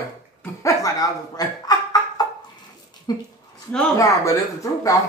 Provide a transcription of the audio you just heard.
It's like I was just playing. No. Nah, but it's the truth though.